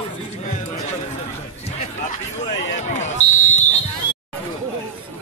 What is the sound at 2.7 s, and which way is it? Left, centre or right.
Speech, left.